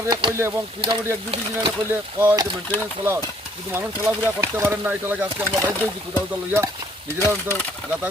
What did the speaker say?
কইলে এবং PWD executive ইঞ্জিনিয়ারে কইলে কয় যে মেনটেন্যান্স চলা, কিন্তু মানুষ চলাফেরা করতে পারেন না। এটা লাগে আজকে আমরা বাধ্য হয়েছি কোদাল লইয়া নিজেরা গাতা।